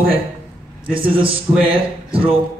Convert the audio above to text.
है। This is a square throw.